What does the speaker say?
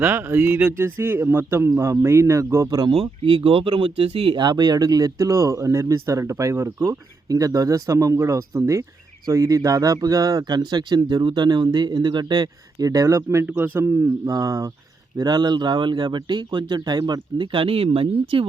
ఇది వచ్చేసి మొత్తం మెయిన్ గోపురము. ఈ గోపురం వచ్చేసి 50 అడుగుల ఎత్తులో నిర్మిస్తారంట పై వరకు. ఇంకా ధ్వజస్తంభం కూడా వస్తుంది. సో ఇది దాదాపుగా కన్స్ట్రక్షన్ జరుగుతూనే ఉంది. ఎందుకంటే ఈ డెవలప్మెంట్ కోసం విరాళాలు రావాలి కాబట్టి కొంచెం టైం పడుతుంది. కానీ మంచి.